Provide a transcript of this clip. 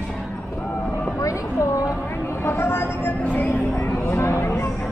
Morning po.